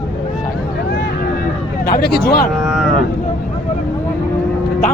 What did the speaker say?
গাভীটা কি জোয়ান? দাম?